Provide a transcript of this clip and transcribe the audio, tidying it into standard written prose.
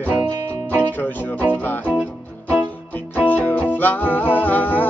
Because you're flying, because you're flying.